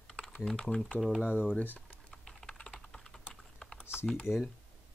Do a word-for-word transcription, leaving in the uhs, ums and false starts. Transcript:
En controladores si el.